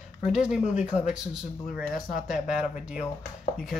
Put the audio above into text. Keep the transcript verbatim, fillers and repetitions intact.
For a Disney Movie Club exclusive Blu-ray, that's not that bad of a deal because